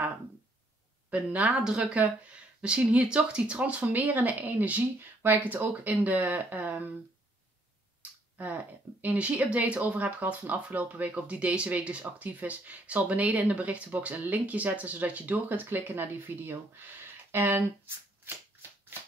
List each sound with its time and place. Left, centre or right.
1.1 s speech: centre
8.4 s speech: right